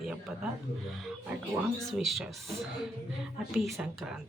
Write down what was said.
ಹಬ್ಬದ advance wishes. Happy Sankranti.